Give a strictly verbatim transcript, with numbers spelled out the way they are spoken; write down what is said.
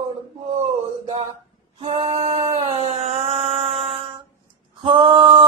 बोलदा। हाँ हो।